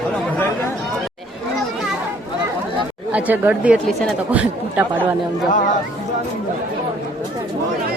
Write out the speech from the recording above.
આજે ગળદી એટલી છે ને તો કોઈ ફોટા પાડવાને સમજો.